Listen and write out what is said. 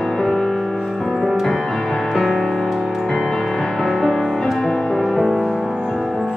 (no speech)